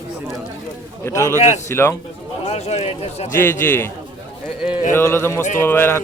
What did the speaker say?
এটা হলো যে শিলং। জি জি, এ হলো যে মোস্তফা ভাইয়ের হাত।